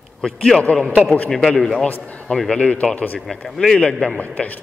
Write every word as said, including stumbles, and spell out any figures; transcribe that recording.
Hogy ki akarom taposni belőle azt, amivel ő tartozik nekem, lélekben vagy testben.